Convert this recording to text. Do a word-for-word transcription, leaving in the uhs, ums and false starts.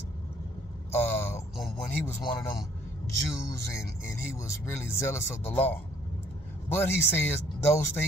Uh, when, when he was one of them Jews and, and he was really zealous of the law. But he says those things.